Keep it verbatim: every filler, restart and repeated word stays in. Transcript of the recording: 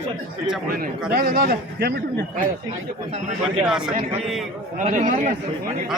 त्याच्यामुळे तो कार्यक्रम तुम्ही बघितला असेल की मी.